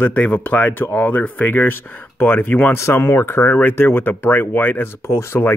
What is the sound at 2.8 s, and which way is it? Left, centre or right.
Speech, left.